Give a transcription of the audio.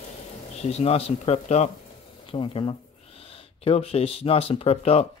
She's nice and prepped up. Come on, camera. Cool, she's nice and prepped up.